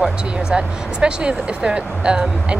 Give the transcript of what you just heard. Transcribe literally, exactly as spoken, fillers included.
Work two years at, especially if, if they're um,